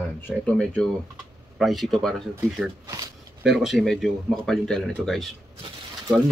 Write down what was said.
So ito medyo pricey to para sa t-shirt. Pero kasi medyo makapal yung tela nito, guys. So alam